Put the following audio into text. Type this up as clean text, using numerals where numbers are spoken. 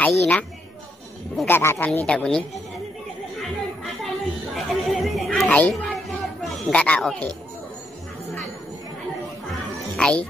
Ayi na nde gaɗa tan ni dagu ni. Ayi gaɗa ok. Ayi.